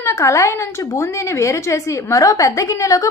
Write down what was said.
కళాయి నుంచి బూందీని వేరు చేసి మరో పెద్ద గిన్నెలోకి